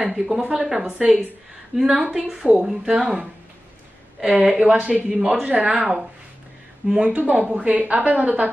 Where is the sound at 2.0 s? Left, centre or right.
Centre.